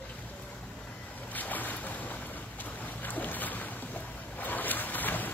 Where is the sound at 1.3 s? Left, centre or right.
Left.